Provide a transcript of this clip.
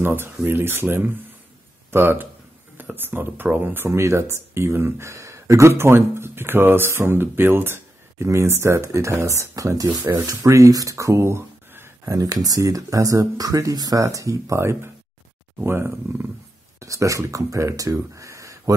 Not really slim, but that's not a problem. For me, that's even a good point, because from the build, it means that it has plenty of air to breathe, to cool, and you can see it has a pretty fat heatpipe, especially compared to what